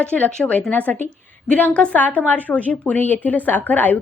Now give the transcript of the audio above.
लक्ष वेधण्यासाठी दिनांक 7 मार्च रोजी पुणे येथील साखर आयुक्त.